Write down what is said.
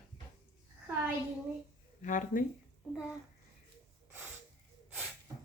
Хайний. Гарний? Да.